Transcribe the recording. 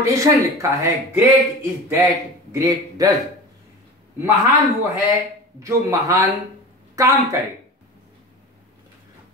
Quotation लिखा है, great is that great does, महान वो है जो महान काम करे।